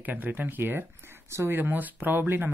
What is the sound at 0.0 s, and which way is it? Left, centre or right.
Speech, right.